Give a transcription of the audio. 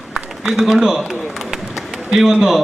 ಇದ್ದುಕೊಂಡು ಈ ಒಂದು.